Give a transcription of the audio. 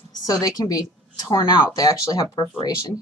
So they can be torn out. They actually have perforation.